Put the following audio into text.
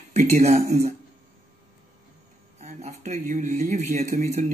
पीटीला जा. And after you leave here, तुम्ही इथून.